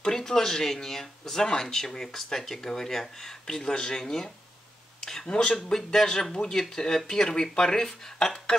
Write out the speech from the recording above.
Предложение, заманчивые, кстати говоря, предложения. Может быть, даже будет первый порыв отказаться.